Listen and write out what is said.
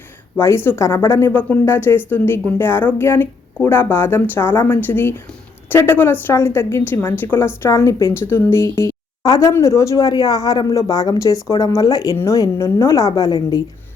వయసు కనబడనివ్వకుండా చేస్తుంది. గుండె ఆరోగ్యానికి కూడా బాదం చాలా మంచిది. చెడ్డ కొలెస్ట్రాల్ని తగ్గించి మంచి కొలెస్ట్రాల్ని పెంచుతుంది. బాదంను రోజువారీ ఆహారంలో భాగం చేసుకోవడం వల్ల ఎన్నెన్నో లాభాలండి.